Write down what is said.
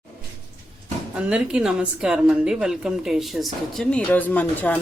అందరికీ నమస్కారం అండి. Welcome to Yashu's kitchen. ఈరోజు మన ఛానల్.